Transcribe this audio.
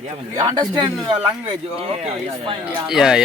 You understand your language? Okay, it's fine. Yeah. Yeah.